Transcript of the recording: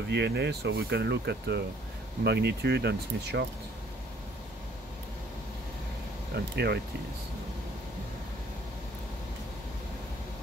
VNA, so we can look at the magnitude and Smith chart. And here it is.